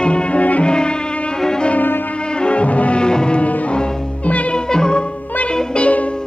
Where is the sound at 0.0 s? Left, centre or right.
Left.